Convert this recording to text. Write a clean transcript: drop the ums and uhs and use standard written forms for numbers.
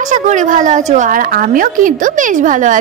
আশা করি ভালো আছো, আর আমিও কিন্তু বেশ ভালো আছি।